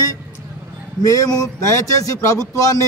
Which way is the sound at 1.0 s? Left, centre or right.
Left.